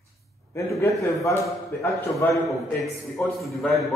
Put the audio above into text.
Then to get the actual value of x, we ought to divide.